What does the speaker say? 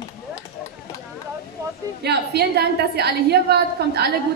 Ja, vielen Dank, dass ihr alle hier wart. Kommt alle gut.